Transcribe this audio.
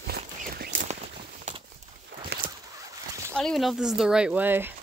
I don't even know if this is the right way.